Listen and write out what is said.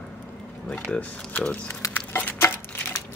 Like this. So it's